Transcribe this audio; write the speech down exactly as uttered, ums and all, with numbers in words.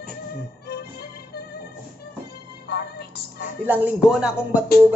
Ilang linggo na akong batugan.